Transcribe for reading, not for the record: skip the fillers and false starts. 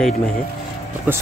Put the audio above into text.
Side में है। आपको।